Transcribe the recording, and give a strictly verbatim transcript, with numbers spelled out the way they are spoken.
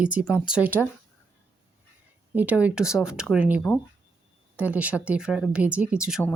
দিয়েছি পাঁচ ছয়টা। এটাও একটু সফট করে নিব তেলের সাথে ভেজে কিছু সময়।